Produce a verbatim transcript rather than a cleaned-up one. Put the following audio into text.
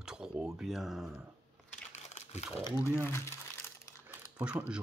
Trop bien. Mais trop bien. Franchement, je